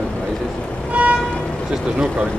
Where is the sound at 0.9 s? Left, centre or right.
Right.